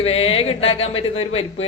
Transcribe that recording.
വേഗം ഉണ്ടാക്കാൻ പറ്റുന്ന ഒരു പരിപ്പ്.